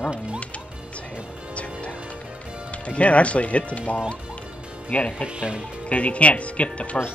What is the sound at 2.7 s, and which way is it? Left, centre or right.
Speech, left.